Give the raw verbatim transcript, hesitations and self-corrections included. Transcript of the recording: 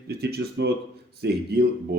Чеснот цих діл.